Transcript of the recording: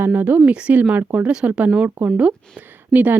ಅನ್ನೋದು. ಮಿಕ್ಸಿಲಿ ಮಾಡಿಕೊಂಡ್ರೆ ಸ್ವಲ್ಪ ನೋಡಿಕೊಂಡು ನಿಧಾನ.